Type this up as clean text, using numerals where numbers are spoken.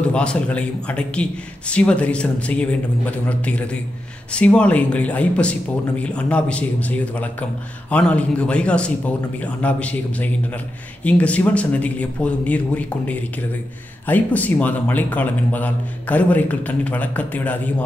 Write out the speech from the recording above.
வாசல்களையும் அடக்கி சிவ தரிசனம் செய்ய வேண்டும் என்பதை உணர்த்துகிறது. சிவாலயங்களில் ஐப்பசி பௌர்ணமியில் அன்னாபிஷேகம் செய்வது வழக்கம். ஆனால் இங்கு வைகாசி பௌர்ணமியில் அன்னாபிஷேகம் செய்கின்றனர். இங்கு சிவன் சன்னதியில் எப்போதும் நீர் ஊறிக்கொண்டே இருக்கிறது. ஐப்பசி மாதம் மழைக்காலம் என்பதால் கருவறைக்குள் தண்ணீர் வழக்கத்தை விட அதிகமாக.